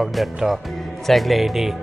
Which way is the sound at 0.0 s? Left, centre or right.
Centre.